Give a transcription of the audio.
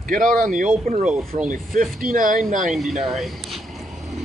Get out on the open road for only $59.99.